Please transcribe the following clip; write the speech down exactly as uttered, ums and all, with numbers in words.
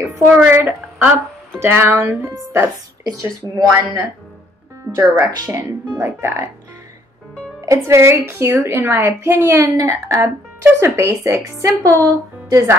Forward, up, down. It's, that's, it's just one direction like that. It's very cute in my opinion. Uh, just a basic, simple design.